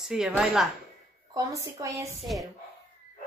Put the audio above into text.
Fia, vai lá. Como se conheceram?